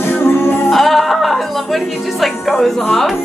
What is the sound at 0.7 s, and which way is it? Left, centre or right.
Music, centre.